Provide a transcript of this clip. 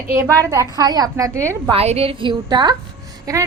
এবার দেখাই আপনাদের বাইরের ভিউটা। এখানে।